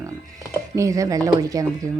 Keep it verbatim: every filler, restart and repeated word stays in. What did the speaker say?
ഇനി ഇത് വെള്ളം ഒഴിക്കാൻ നമുക്കിത്.